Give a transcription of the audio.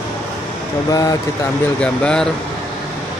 Coba kita ambil gambar.